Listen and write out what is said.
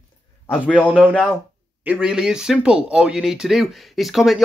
As we all know now, it really is simple. All you need to do is comment your